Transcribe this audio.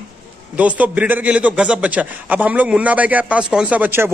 दोस्तों ब्रीडर के लिए तो गजब बच्चा है। अब हम लोग मुन्ना भाई के पास कौन सा बच्चा है?